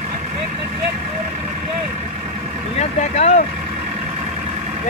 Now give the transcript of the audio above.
ये देखो।